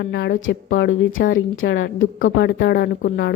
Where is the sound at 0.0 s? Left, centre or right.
Left.